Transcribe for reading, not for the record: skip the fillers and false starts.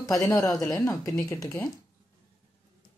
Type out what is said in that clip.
11வது line நான் பின்னிக்கிட்டு இருக்கேன்.